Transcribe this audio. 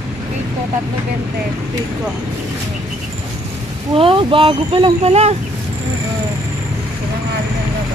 Pico, 320. Pico. Wow, bago pa lang pala. Oo. Tinanghali ng gabi.